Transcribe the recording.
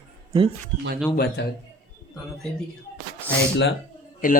હમ? મને બતાવ. તને થઈ ગઈ. હા, એટલે.